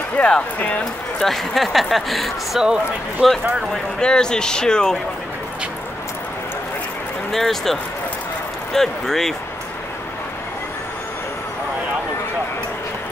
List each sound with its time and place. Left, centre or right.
0.2 s speech: left
1.2 s speech: centre
2.6 s speech: centre
4.0 s speech: centre
7.3 s speech: centre